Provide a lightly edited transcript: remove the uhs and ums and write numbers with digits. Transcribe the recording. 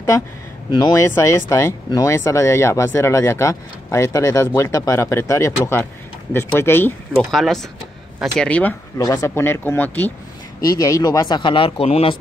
No es a esta, no es a la de allá, va a ser a la de acá. A esta le das vuelta para apretar y aflojar. Después de ahí lo jalas hacia arriba, lo vas a poner como aquí y de ahí lo vas a jalar con unas